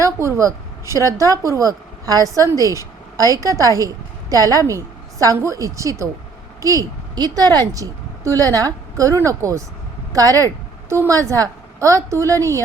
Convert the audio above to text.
मनपूर्वक श्रद्धापूर्वक हा संदेश ऐकत आहे त्याला मी सांगू इच्छितो की इतरांची तुलना करू नकोस, कारण तू माझा अतुलनीय.